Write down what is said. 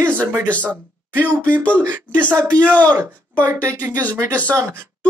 His medicine. Few people disappear by taking his medicine.